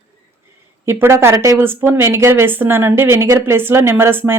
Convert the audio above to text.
ఇప్పుడు ఒక అర table spoon vinegar వేస్తున్నానండి. వెనిగర్ ప్లేస్లో నిమ్మరసమైన.